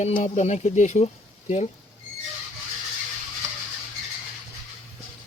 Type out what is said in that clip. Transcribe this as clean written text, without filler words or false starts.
પેનમાં આપણે નાખી દઈશું તેલ.